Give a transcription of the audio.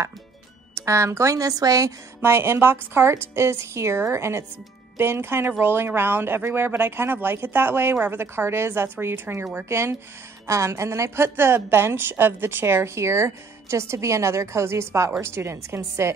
Going this way, my inbox cart is here, and it's been kind of rolling around everywhere, but I kind of like it that way. Wherever the cart is, that's where you turn your work in. And then I put the bench of the chair here just to be another cozy spot where students can sit.